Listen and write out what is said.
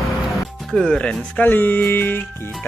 Keren sekali. Kita